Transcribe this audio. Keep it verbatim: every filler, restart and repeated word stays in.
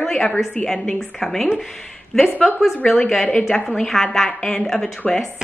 Ever see endings coming. This book was really good. It definitely had that end of a twist.